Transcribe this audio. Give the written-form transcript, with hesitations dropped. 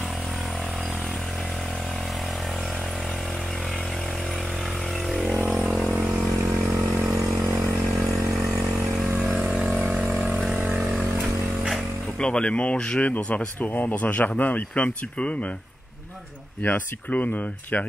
Donc là, on va aller manger dans un restaurant, dans un jardin. Il pleut un petit peu, mais il y a un cyclone qui arrive.